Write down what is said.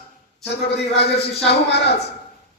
Chhatrapati Rajarshi Shahu Maharaj.